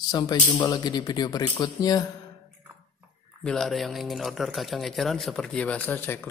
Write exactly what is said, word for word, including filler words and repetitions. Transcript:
Sampai jumpa lagi di video berikutnya. Bila ada yang ingin order kacang eceran seperti biasa, cek.